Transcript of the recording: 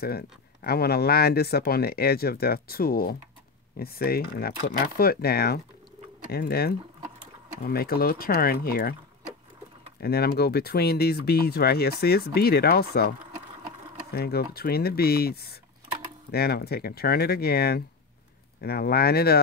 I want to line this up on the edge of the tulle, you see, and I put my foot down, and then I'll make a little turn here. And then I'm going to go between these beads right here. See, it's beaded also. So I go between the beads. Then I'm going to take and turn it again. And I line it up.